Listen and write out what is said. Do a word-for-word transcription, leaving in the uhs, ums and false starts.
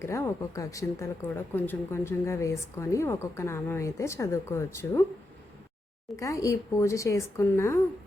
ఒక్కొక్క అక్షింతలు కూడా కొంచెం కొంచెంగా వేసుకొని ఒక్కొక్క నామం అయితే చదువుకోవచ్చు. ఇంకా ఈ పూజ చేసుకున్న.